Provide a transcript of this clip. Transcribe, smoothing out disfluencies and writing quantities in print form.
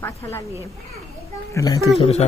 પાછા લાવીએ એમ. એટલે અહીંથી થોડું.